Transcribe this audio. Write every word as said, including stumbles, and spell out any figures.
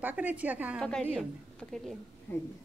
पकड़ै छियै अहाँ। पकड़ि लियौ, पकड़ि लियौ। हैया।